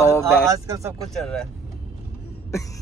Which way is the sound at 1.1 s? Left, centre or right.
Centre.